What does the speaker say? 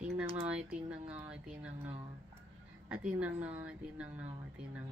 ติงนางน้อยติงนางน้อยติงนางน้อย อะติงนางน้อยติงนางน้อยติงนาง